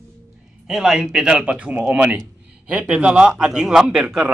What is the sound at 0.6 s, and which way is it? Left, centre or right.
A man's voice, centre.